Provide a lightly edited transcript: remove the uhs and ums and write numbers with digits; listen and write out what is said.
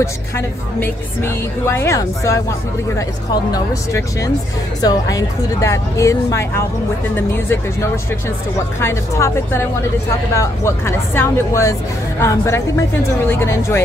Which kind of makes me who I am. So I want people to hear that. It's called No Restrictions. So I included that in my album within the music. There's no restrictions to what kind of topic that I wanted to talk about, what kind of sound it was. But I think my fans are really going to enjoy it.